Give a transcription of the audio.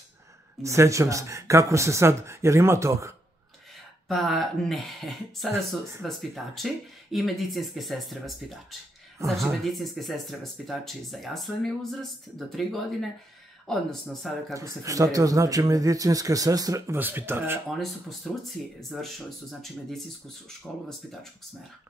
Sećam se. Kako se sad, jel ima toga? Pa ne, sada su vaspitači i medicinske sestre vaspitači. Znači, medicinske sestre vaspitači za jasleni uzrast do 3 godine, odnosno sada kako se formiraju. Šta to znači medicinske sestre vaspitači? One su po struci završile su, znači, medicinsku školu vaspitačkog smera.